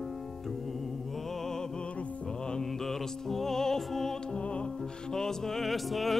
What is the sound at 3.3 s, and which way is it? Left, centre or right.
Music, centre.